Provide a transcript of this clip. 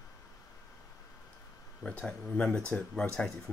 Rotate. Remember to rotate it from